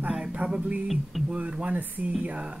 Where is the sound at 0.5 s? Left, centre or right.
Right.